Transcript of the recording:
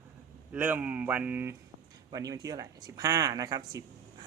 เริ่มวันนี้วันที่เท่าไหร่15นะครับ